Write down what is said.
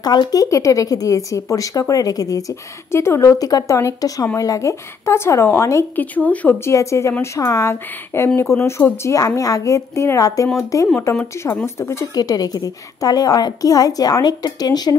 কালকেই কেটে রেখে দিয়েছি, পরিষ্কার করে রেখে দিয়েছি। যেহেতু লতি কাটতে অনেকটা সময় লাগে। তাছাড়াও অনেক কিছু সবজি আছে, যেমন শাক, এমনি কোনো সবজি আমি আগের দিন রাতের মধ্যেই মোটামুটি সমস্ত কিছু কেটে রেখে দিই। তাহলে কি হয় যে অনেকটা টেনশন।